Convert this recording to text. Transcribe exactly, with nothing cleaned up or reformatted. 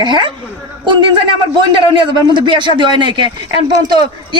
হ্যাঁ, কোন দিন জানি আমার বোনটারও নিয়ে যাবে, এর মধ্যে বিয়ে শাদী হয় নাই কে এখন পর্যন্ত।